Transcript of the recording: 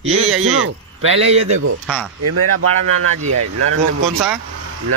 ये। सुनो, पहले ये देखो। हाँ। ये मेरा बड़ा नाना जी है, नरेंद्र मोदी। कौन सा?